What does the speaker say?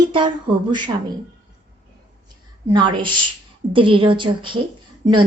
তার হবু স্বামী। নরেশ দৃঢ় চোখে।